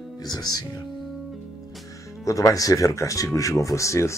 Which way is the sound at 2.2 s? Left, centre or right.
Left.